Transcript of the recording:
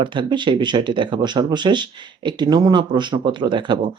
থাকবে সেই বিষয়টি দেখাবো। সর্বশেষ একটি নমুনা প্রশ্নপত্র দেখাবো।